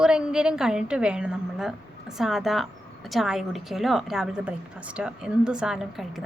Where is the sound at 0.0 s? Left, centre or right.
Centre.